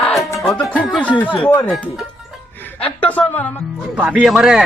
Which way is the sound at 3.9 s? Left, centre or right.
Right.